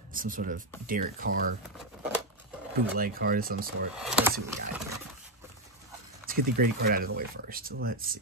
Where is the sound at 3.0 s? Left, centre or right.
Right.